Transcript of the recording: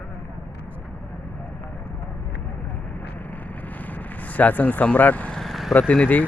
शासन सम्राट प्रतिनिधी.